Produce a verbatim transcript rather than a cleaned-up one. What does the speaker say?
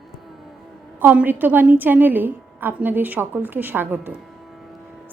অমৃতবাণী চ্যানেলে আপনাদের সকলকে স্বাগত।